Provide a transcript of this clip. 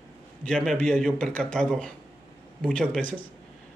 Ya me había yo percatado muchas veces.